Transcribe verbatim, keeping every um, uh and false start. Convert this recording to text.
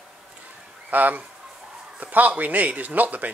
Um, the part we need is not the bench.